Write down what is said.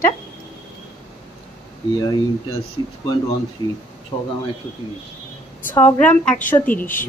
ইয়ারিংটা 6.13, 6 গ্রাম 130। 6 গ্রাম 130।